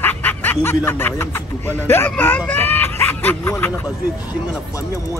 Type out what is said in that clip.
Nabombela Mariam ti tobalana, nabombaka. Sikoyo mwana na bazo exige nga na famille ya mwana.